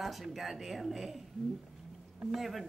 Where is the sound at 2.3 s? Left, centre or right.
Centre.